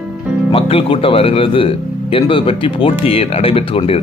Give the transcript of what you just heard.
மக்கள் கூட்டம் வருகிறது என்பது பற்றி போட்டி நடைபெற்றுக் கொண்டிருக்கிறது.